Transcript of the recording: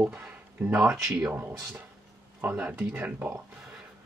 Notchy almost on that detent ball.